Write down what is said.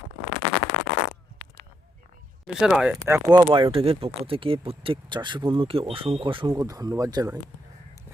Mission aqua বায়োটেকের পক্ষ থেকে প্রত্যেক চাষি বন্ধুকে অসংখ্য অসংখ্য ধন্যবাদ জানাই।